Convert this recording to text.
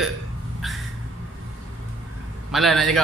Malas nak cakap.